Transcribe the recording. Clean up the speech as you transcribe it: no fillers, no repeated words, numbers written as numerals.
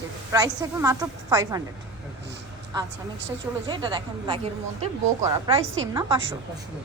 Price থাকবে মাত্র 500। আচ্ছা, নেক্সটে চলে যাই। এটা দেখেন, ব্ল্যাকের মধ্যে বো করা, প্রাইস সেম না, 500? 500।